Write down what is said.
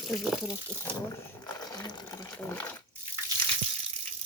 Öbür tarafta su var. Ama bu tarafta yok.